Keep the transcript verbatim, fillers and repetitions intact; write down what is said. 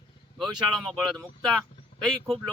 ગૌશાળામાં બળદ મૂકતા, તો એ ખૂબ.